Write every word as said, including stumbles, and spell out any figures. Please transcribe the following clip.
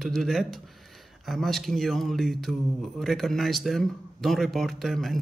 To do that. I'm asking you only to recognize them, don't report them, and